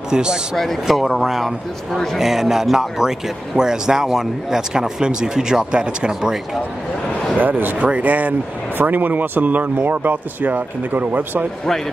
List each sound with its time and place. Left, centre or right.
0.1 s speech: centre
0.6 s speech: centre
7.3 s speech: right